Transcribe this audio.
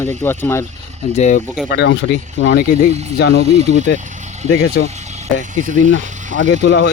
দেখতে পাচ্ছ মায়ের যে বুকের পাটের অংশটি, তোমরা অনেকেই জানো, ইউটিউবেতে দেখেছো, কিছুদিন আগে তোলা।